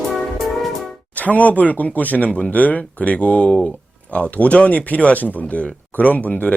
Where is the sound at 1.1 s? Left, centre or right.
Left.